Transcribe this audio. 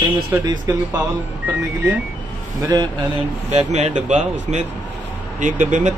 इसका descale power करने के लिए मेरे बैग में है डब्बा, उसमें एक डब्बे में